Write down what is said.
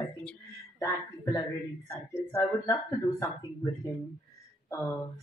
I think that people are really excited. So I would love to do something with him.